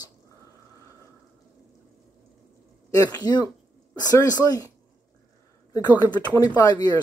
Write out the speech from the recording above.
If you, seriously, been cooking for 25 years.